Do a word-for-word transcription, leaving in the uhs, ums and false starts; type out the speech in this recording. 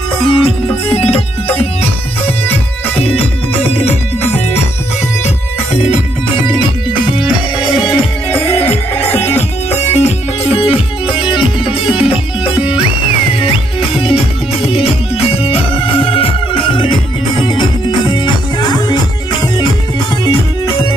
(no speech)